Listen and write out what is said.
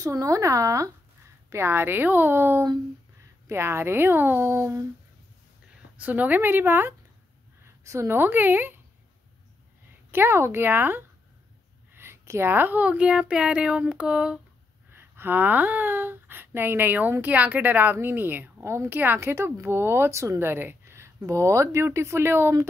सुनो ना प्यारे ओम, प्यारे ओम, सुनोगे मेरी बात? सुनोगे? क्या हो गया, क्या हो गया प्यारे ओम को? हाँ, नहीं नहीं, ओम की आंखें डरावनी नहीं है। ओम की आंखें तो बहुत सुंदर है, बहुत ब्यूटीफुल है ओम।